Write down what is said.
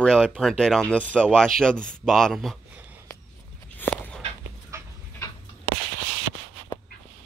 Really print date on this, so I show this bottom.